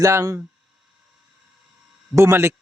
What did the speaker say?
Biglang bumalik.